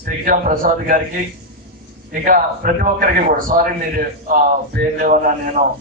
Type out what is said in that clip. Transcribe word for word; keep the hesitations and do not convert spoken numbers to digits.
Exam Prasad గారికి, ఇంకా ప్రతి ఒక్కరికి కూడా సారీ, మీరు ఆ, పేర్లు ఏమన్నా నేను.